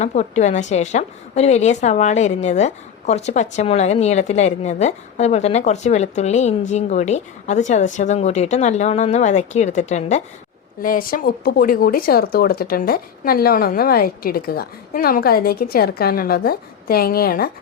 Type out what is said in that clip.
പൊട്ടി വന്ന ശേഷം ഒരു വലിയ സവാള എരിഞ്ഞത്, കുറച്ച് പച്ചമുളക് നീളത്തിൽ അരിഞ്ഞത്, അതുപോലെ തന്നെ കുറച്ച് വെളുത്തുള്ളി ഇഞ്ചിയും കൂടി അത് ചതച്ചതും കൂടിയിട്ട് നല്ലോണം ഒന്ന് വതക്കി എടുത്തിട്ടുണ്ട്. ലേശം ഉപ്പ് പൊടി കൂടി ചേർത്ത് കൊടുത്തിട്ടുണ്ട്. നല്ലോണം ഒന്ന് വഴറ്റിയെടുക്കുക. ഇനി നമുക്കതിലേക്ക് ചേർക്കാനുള്ളത് തേങ്ങയാണ്.